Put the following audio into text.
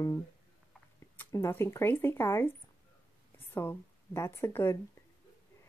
Nothing crazy, guys. So that's a good.